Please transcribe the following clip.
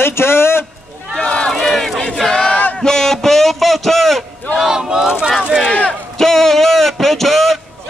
权，教育平权，永不放弃，永不放弃，教育平权。